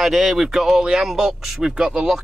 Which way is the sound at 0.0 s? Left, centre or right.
Centre.